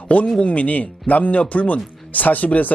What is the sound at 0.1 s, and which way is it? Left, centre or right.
A man's voice, left.